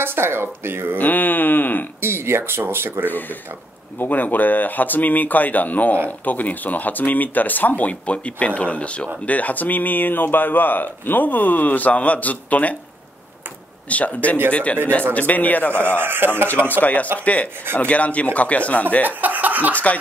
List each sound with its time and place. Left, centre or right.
0.0 s speech: right
0.9 s a sound: left
2.0 s speech: right
4.0 s speech: left
13.8 s speech: left
16.0 s speech: right
16.4 s speech: left
19.0 s speech: right
19.7 s snicker: left